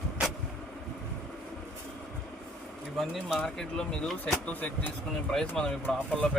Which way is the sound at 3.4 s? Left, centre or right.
Centre.